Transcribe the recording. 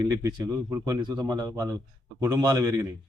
ఇల్లు ఇప్పించిండు. ఇప్పుడు కొన్ని చూద్దాం మళ్ళీ వాళ్ళ కుటుంబాలు పెరిగినాయి.